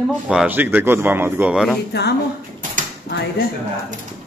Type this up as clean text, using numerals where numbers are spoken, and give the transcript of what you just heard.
Važi, gde god vama odgovara. Ili tamo. Ajde.